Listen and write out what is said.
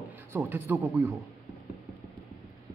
そう、鉄道国有法。